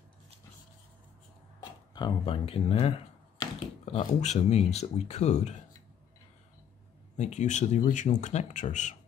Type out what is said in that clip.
Power bank in there. But that also means that we could make use of the original connectors.